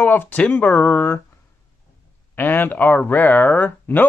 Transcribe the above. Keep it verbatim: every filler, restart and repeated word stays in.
Of Timber. And our rare, no.